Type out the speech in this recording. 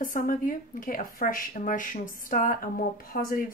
For some of you, okay, a fresh emotional start, a more positive